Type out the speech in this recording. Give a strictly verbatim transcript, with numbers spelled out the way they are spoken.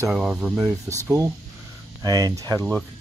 So I've removed the spool and had a look.